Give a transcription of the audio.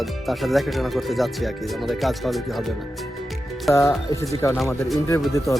তার সাথে দেখাশোনা করতে যাচ্ছি আর কি, আমাদের কাজ হবে কি হবে না। এসেছি কারণ আমাদের ইন্টারভিউ দিতে হবে।